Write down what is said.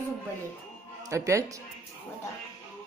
Зуб болит. Опять? Вот так.